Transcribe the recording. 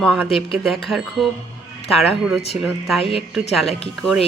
মহাদেবকে দেখার খুব তাড়াহুড়ো ছিল, তাই একটু চালাকি করে।